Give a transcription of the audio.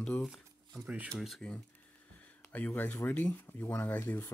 Duke. I'm pretty sure it's him. Are you guys ready? You wanna guys leave?